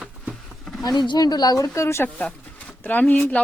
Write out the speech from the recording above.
आणि झेंडू लागवड करू शकता. तर आम्ही.